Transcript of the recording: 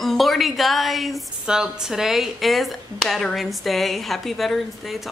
Morning, guys. So today is Veterans Day. Happy Veterans Day to